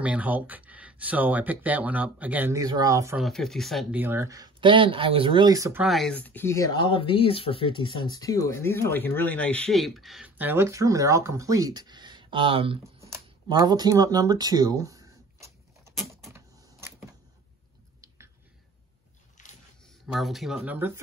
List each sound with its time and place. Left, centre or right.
0.0 s speech: centre
18.0 s finger snapping: centre
19.4 s a sound: left
20.1 s speech: centre